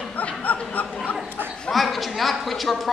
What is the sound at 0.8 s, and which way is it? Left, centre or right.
Dog, left.